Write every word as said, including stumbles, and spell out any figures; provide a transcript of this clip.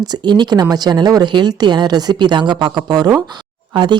இன்றைக்கி நம்ம சேனலில் ஒரு ஹெல்த்தியான ரெசிபி தாங்க பார்க்க போகிறோம். அது.